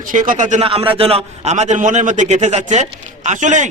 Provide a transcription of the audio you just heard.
সে কথা যেন আমরা যেন আমাদের মনের মধ্যে গেঁথে যাচ্ছে। আসলে।